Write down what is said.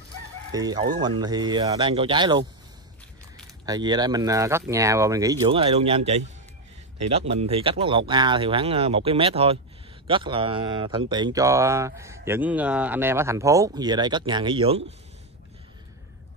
Thì ổi của mình thì đang cho trái luôn. Thì về đây mình cất nhà và mình nghỉ dưỡng ở đây luôn nha anh chị. Thì đất mình thì cách quốc lộ A thì khoảng 1 cái mét thôi, rất là thuận tiện cho những anh em ở thành phố về đây cất nhà nghỉ dưỡng.